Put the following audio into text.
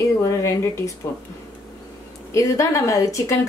இது ஒரு 2 டீஸ்பூன். இதுதான் நம்ம சிக்கனுக்கு.